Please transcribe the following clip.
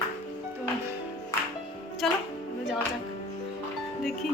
তো চলো যাওয়া যাক, দেখি।